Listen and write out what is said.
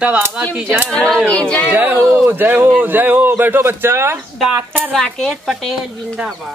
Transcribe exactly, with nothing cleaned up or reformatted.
बाबा की जय हो। जय हो, जय हो, जय हो। बैठो बच्चा। डॉक्टर राकेश पटेल जिंदाबाद।